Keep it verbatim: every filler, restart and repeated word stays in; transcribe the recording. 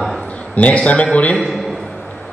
Next আমি কৰিম।